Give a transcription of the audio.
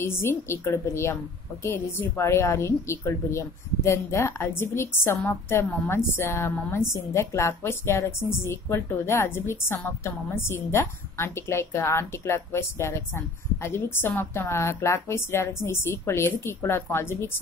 Is in equilibrium. Okay, rigid body are in equilibrium. Then the algebraic sum of the moments in the clockwise direction is equal to the algebraic sum of the moments in the anti-clockwise direction. Algebraic sum of the clockwise direction is equal, எதுக்கு ஈக்குவலாக இருக்கும்? Algebraic.